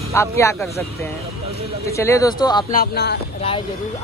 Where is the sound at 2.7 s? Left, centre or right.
Left.